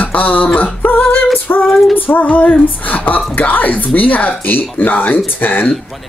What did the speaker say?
Rhymes, rhymes, rhymes. Guys, we have 8, 9, 10.